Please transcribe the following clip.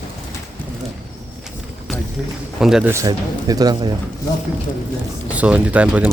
On the other side. Dito lang kayo. So, hindi tayo pwede.